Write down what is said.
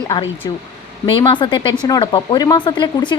അറിയിച്ചു. മെയ് മാസത്തെ പെൻഷനോടൊപ്പം ഒരു മാസത്തിലെ കുടിശ്ശിക.